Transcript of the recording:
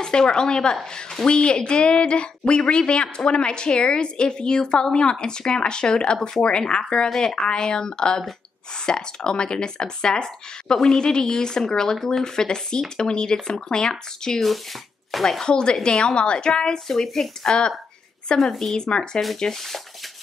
They were only $1. We revamped one of my chairs. If you follow me on Instagram, I showed a before and after of it. I am obsessed. Oh my goodness, obsessed. But we needed to use some Gorilla Glue for the seat, and we needed some clamps to like hold it down while it dries. So we picked up some of these. Mark said we just